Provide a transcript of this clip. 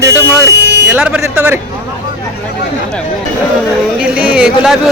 YouTube ಒಳಗ್ರಿ ಎಲ್ಲಾರು ಬರ್ತೀರಿ ತಗೋರಿ. ಇಲ್ಲಿ ಗುಲಾಬಿ.